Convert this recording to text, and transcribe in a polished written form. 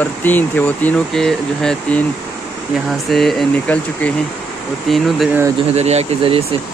और तीन थे, वो तीनों के जो है तीन यहाँ से निकल चुके हैं। वो तीनों जो है दरिया के ज़रिए से।